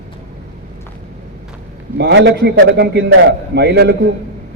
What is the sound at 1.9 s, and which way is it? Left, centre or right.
A man's voice, right.